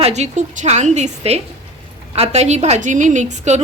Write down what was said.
भाजी खूप छान दिसते. आता ही भाजी मी मिक्स करून.